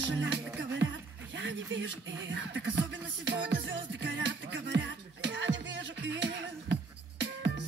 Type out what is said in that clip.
Шалят и говорят, а я не вижу их. Так особенно сегодня звезды горят и говорят, а я не вижу их.